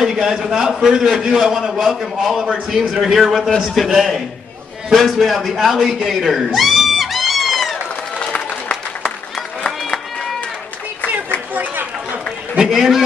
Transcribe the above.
You guys, without further ado, I want to welcome all of our teams that are here with us today. First, we have the Alligators. The Annie.